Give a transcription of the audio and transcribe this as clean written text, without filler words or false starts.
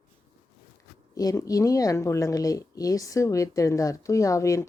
என் இனிய அன்புள்ளங்களே, இயேசு உயிர்த்தெழுந்தார். தூய ஆவியின்.